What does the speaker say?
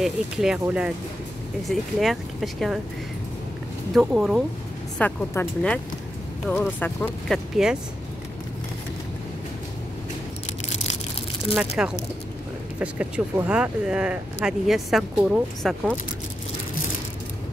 اكلير ولا اكلير كيفاش كان 2 اورو 50 البنات، 2 اورو 50 4 pièces. Macaron كيفاش كتشوفوها، هذه هي 5 اورو 50.